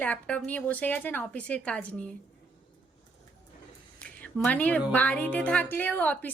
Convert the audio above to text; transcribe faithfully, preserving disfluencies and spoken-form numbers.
Laptop নিয়ে বসে গেছেন অফিসের কাজ নিয়ে, মানে বাড়িতে থাকলেও অফিস।